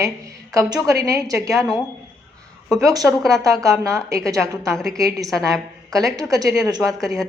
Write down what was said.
કબજો કરીને જગ્યાનો ઉપયોગ શરૂ કરાતા ગામના એક જાગૃત નાગરિકે ડીસા નાયબ કલેક્ટર કચેરીએ રજૂઆત કરી હતી.